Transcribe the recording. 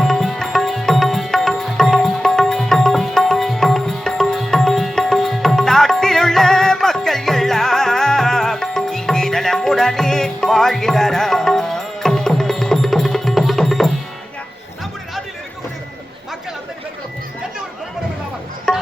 நாட்டிலுள்ள மக்கள் எல்லாம் இங்கே நலமுடனே வாழ்கிறாரா. நம்முடைய நாட்டில் இருக்கக்கூடிய மக்கள் அத்தனை பேர்களும் எந்த ஒரு குறைபாடும் இல்லாமல்.